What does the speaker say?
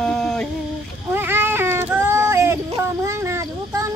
Ôi, ải ꞌhặc ơi, dú ꞌmướng ꞌna dú ꞌcốn